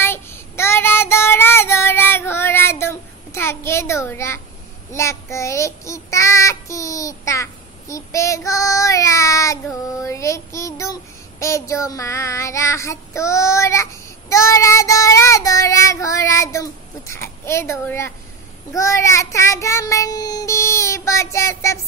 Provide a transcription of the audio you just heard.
दौड़ा दौड़ा दौड़ा घोड़ा दुम उठा के दौड़ा। लकड़े की ताकीता की पे घोड़ा, घोड़े की दुम पे जो मारा हथौड़ा। दौड़ा दौड़ा दौड़ा घोड़ा दुम उठा के दौड़ा। घोड़ा था घमंडी पहुंचा सब।